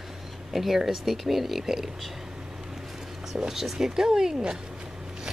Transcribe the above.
And here is the community page. So let's just get going.